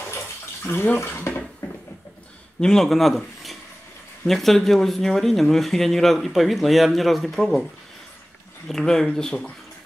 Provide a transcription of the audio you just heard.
Ее немного надо. Некоторые делают из нее варенье, но я ни разу и повидло, я ни разу не пробовал. Употребляю в виде соков.